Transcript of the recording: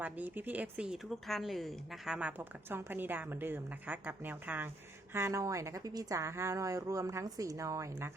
วัสดีพี่พี่ FC ทุกๆท่านเลยนะคะ มาพบกับช่องพนิดาเหมือนเดิมนะคะ กับแนวทางฮานอยนะคะพี่พี่จ๋าฮานอยรวมทั้ง4นอยนะคะ